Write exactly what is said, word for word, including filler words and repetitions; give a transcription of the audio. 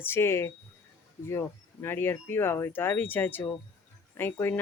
છે. જો નાળિયેર પીવા હોય તો આવી જાજો. અહીં કોઈ.